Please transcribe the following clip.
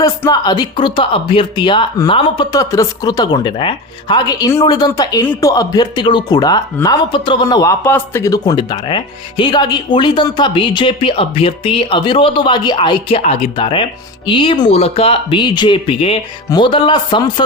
ಕಾಂಗ್ರೆಸ್ನ ಅಧಿಕೃತ ಅಭ್ಯರ್ಥಿಯ ನಾಮಪತ್ರ ತಿರಸ್ಕೃತಗೊಂಡಿದೆ. ಹಾಗೆ ಇನ್ನುಳಿದಂತ 8 ಅಭ್ಯರ್ಥಿಗಳು ಕೂಡ ನಾಮಪತ್ರವನ್ನು ವಾಪಸ್ ತೆಗೆದುಕೊಂಡಿದ್ದಾರೆ. ಹೀಗಾಗಿ ಉಳಿದಂತ ಬಿಜೆಪಿ ಅಭ್ಯರ್ಥಿ ಅವಿರೋಧವಾಗಿ ಆಯ್ಕೆ ಆಗಿದ್ದಾರೆ. ಈ ಮೂಲಕ ಬಿಜೆಪಿಗೆ ಮೊದಲ ಸಂಸದ.